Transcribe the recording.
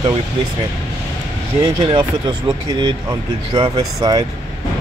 Replacement. The engine air filter is located on the driver's side.